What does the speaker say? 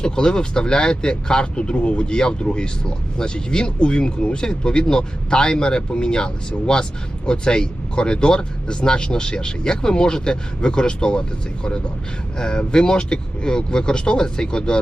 Коли ви вставляєте карту другого водія в другий слот, значить, він увімкнувся, відповідно, таймери помінялися. У вас оцей коридор значно ширший. Як ви можете використовувати цей коридор? Ви можете використовувати цей коридор.